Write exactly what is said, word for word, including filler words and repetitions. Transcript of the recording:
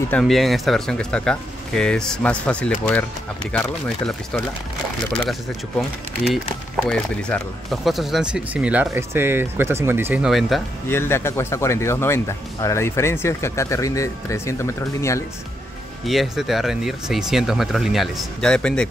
Y también esta versión que está acá, que es más fácil de poder aplicarlo, no necesitas la pistola, le colocas este chupón y puedes utilizarlo. Los costos están si- similar, este cuesta cincuenta y seis noventa y el de acá cuesta cuarenta y dos noventa. Ahora la diferencia es que acá te rinde trescientos metros lineales y este te va a rendir seiscientos metros lineales. Ya depende de